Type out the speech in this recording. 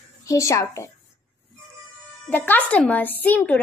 He shouted. The customers seemed to